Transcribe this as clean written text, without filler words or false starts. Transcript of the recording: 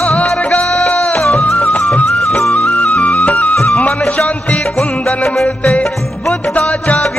मार्ग. मन शांती कुंदन मिळते बुद्धाच्या.